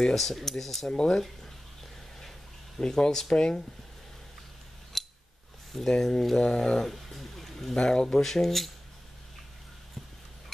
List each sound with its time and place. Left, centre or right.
0.1 s speech: centre
0.8 s speech: left
2.8 s speech: left
4.9 s scissors: centre
5.9 s speech: centre
6.3 s speech: left
6.8 s speech: centre
7.7 s speech: left
8.1 s speech: centre